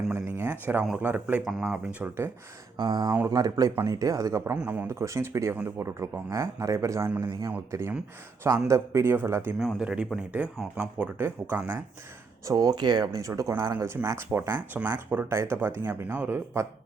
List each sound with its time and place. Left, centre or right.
0.3 s speech: right
1.4 s speech: centre
1.7 s speech: centre
2.7 s speech: right
3.2 s speech: right
4.5 s speech: centre
4.9 s a man's voice: right
7.2 s speech: right
7.7 s a man's voice: right
8.4 s a man's voice: right
9.7 s speech: centre
12.5 s speech: right
13.2 s speech: right
13.8 s a man's voice: right